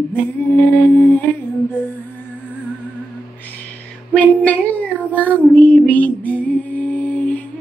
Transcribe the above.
Remember, whenever we remember.